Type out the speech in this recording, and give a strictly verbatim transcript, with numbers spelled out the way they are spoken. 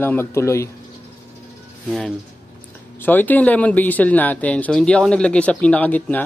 Lang magtuloy. Yan. So ito yung lemon basil natin. So hindi ako naglagay sa pinakagitna.